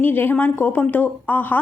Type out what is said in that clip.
రెహమాన్ కోపంతో ఆ.